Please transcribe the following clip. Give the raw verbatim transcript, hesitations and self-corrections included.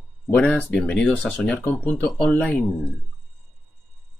Buenas, bienvenidos a Soñar con punto online.